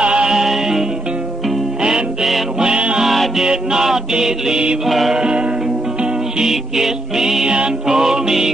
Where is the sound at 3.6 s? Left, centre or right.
Centre.